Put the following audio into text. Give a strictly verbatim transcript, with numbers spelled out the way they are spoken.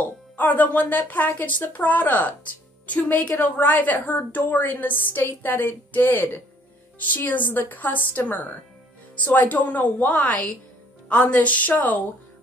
Are the one that packaged the product to make it arrive at her door in the state that it did. She is the customer. So I don't know why on this show